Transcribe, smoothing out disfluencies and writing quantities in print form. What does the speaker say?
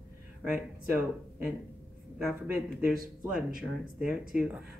Right? So, and God forbid that there's flood insurance there too.